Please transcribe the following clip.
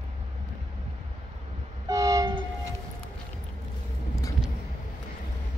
(no speech)